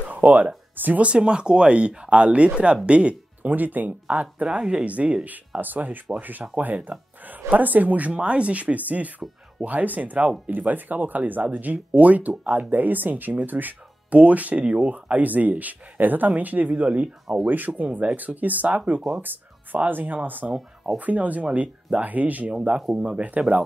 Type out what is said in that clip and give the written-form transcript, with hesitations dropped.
Ora, se você marcou aí a letra B, onde tem atrás das eias, a sua resposta está correta. Para sermos mais específicos, o raio central ele vai ficar localizado de 8 a 10 centímetros posterior às eias, exatamente devido ali ao eixo convexo que sacro e o cóccix fazem em relação ao finalzinho ali da região da coluna vertebral.